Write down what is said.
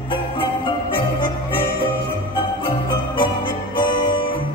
(no speech)